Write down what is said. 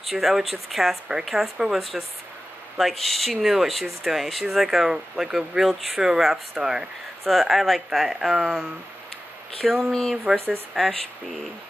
I would choose Casper. Casper was just like, she knew what she was doing. She's like a real true rap star. So I like that. Kill Me versus Ashby.